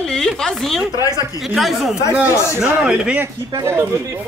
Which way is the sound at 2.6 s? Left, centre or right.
Centre.